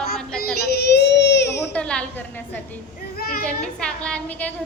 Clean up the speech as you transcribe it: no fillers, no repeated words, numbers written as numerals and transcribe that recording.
म्हणला त्याला होटं लाल करण्यासाठी. टीचरनी सांगला आणि मी काय.